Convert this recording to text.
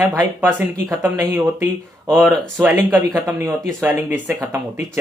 भाई पस इनकी खत्म नहीं होती और स्वेलिंग कभी खत्म नहीं होती, स्वेलिंग भी इससे खत्म होती।